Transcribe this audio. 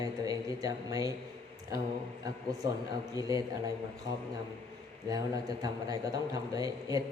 ตัวเองที่จะไม่เอาอกุศลเอากิเลสอะไรมาครอบงำแล้วเราจะทำอะไรก็ต้องทำด้วยเหตุ